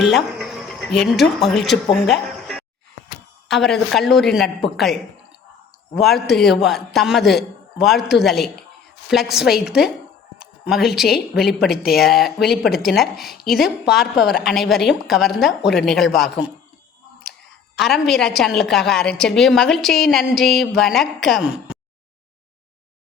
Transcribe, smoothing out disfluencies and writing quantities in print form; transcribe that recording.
இல்லம் என்றும் மகிழ்ச்சி பொங்க அவரது கல்லூரி நட்புகள் தமது வாழ்த்துதலை ஃப்ளெக்ஸ் வைத்து மகிழ்ச்சியை வெளிப்படுத்தினர். இது பார்ப்பவர் அனைவரையும் கவர்ந்த ஒரு நிகழ்வாகும். அறம் வீரா சேனலுக்காக அறச்செல்வி. மகிழ்ச்சி, நன்றி, வணக்கம்.